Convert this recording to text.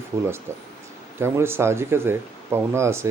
फुल असतात. त्यामुळे साहजिकच आहे, पवना असेल.